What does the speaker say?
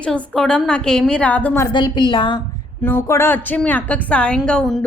చూసుకోవడం నాకేమీ రాదు మరదలు పిల్ల, నువ్వు కూడా వచ్చి మీ అక్కకు సాయంగా ఉండు.